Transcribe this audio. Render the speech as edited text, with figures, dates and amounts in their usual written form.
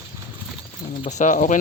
Basta okay.